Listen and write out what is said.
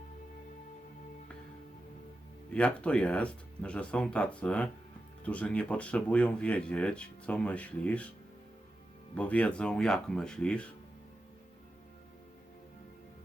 Jak to jest, że są tacy, którzy nie potrzebują wiedzieć, co myślisz, bo wiedzą, jak myślisz?